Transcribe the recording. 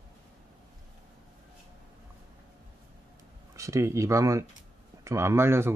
확실히 이 밤은 좀 안 말려서.